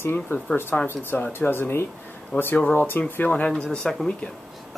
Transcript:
Team for the first time since 2008. What's the overall team feeling heading into the second weekend?